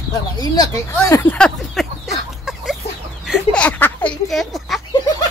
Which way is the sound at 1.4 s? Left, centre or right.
Centre.